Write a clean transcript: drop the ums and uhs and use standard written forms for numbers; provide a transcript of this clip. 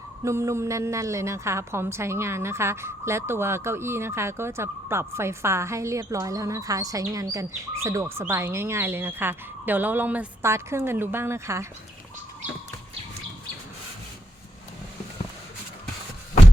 นุ่มๆแน่น ๆ เลยนะคะ พร้อมใช้งานนะคะ และตัวเก้าอี้นะคะก็จะปรับไฟฟ้าให้เรียบร้อยแล้วนะคะ ใช้งานกันสะดวกสบายง่าย ๆ เลยนะคะ เดี๋ยวเราลองมาสตาร์ทเครื่องกันดูบ้างนะคะ